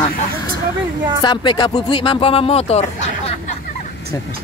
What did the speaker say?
Sampai kapupui mampa mamotor.